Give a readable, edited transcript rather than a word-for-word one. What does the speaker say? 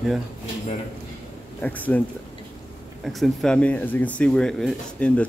Yeah. Getting better. Excellent. Excellent family. As you can see, we're in the